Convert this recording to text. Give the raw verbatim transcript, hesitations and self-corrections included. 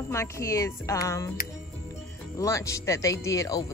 My kids' um, lunch that they did over.